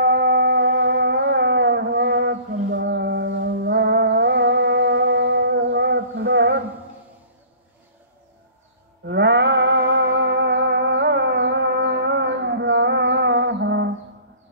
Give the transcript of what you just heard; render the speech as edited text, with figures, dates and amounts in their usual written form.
Allahu Akbar, Allahu Akbar. La ilaha.